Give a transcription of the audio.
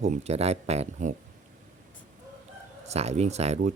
ผมจะได้ 86 สายวิ่งสายรูด